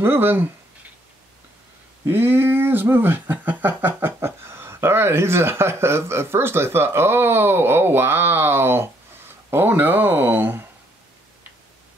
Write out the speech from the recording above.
Moving. He's moving. All right. He's at first I thought, oh wow. Oh no.